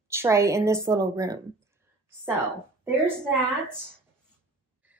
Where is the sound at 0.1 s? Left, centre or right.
Right.